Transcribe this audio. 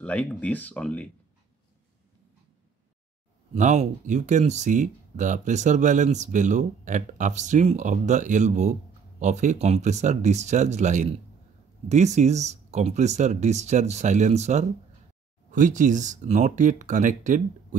like this only. Now you can see the pressure balance bellow at upstream of the elbow of a compressor discharge line. This is compressor discharge silencer, which is not yet connected.